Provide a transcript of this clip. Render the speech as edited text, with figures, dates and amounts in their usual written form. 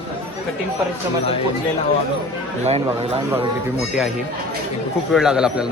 कठीण परिश्रमातून पोचलेला आहो आम्ही. लाईन बघा, लाईन बघा किती मोठी आहे. खूप वेळ लागेल आपल्याला.